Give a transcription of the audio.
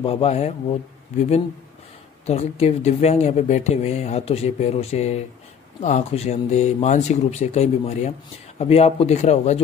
बाबा है वो विभिन्न तरह के दिव्यांग यहाँ पे बैठे हुए हैं, हाथों से, पैरों से, आंखों से अंधे, मानसिक रूप से कई बीमारियां। अभी आपको दिख रहा होगा जो।